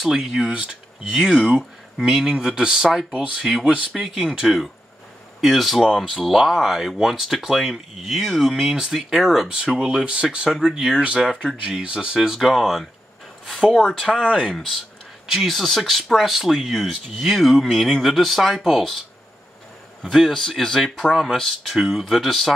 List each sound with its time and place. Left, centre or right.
0.0 s speech: centre
9.5 s speech: centre
12.2 s speech: centre
14.2 s speech: centre
15.3 s speech: centre
20.0 s speech: centre